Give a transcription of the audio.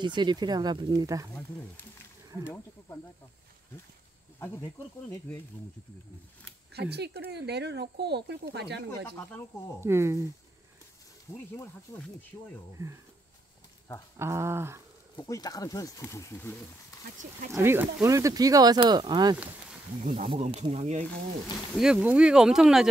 기술이 필요한가 봅니다. 안 들어요. 아니, 내 혼자 끌고 간다니까. 응? 아, 이거 내 거를 끌어내줘야지. 너무 저쪽에. 같이 끌어 내려놓고 끌고 가자는 거지. 딱 갖다 놓고. 둘이 힘을 합치면 힘이 쉬워요. 자, 아. 복근이 딱 하면 저 술술술 흘러요. 같이. 오늘도 비가 와서, 아. 이거 나무가 엄청 양이야, 이거. 이게 무게가 엄청나죠.